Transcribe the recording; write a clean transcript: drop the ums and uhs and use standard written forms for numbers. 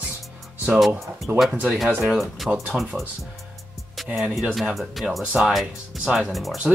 So the weapons that he has there are called tonfas, and he doesn't have the, you know, the size anymore. So